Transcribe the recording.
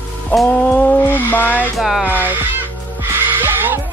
Oh my gosh.